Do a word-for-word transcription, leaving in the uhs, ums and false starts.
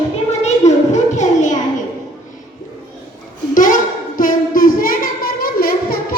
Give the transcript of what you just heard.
मध्ये गुंफून ठेवले आहे. दोन दोन दुसऱ्या नंबरवर लोकसंख्या.